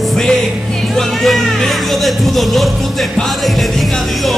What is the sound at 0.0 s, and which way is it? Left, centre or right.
Music, centre.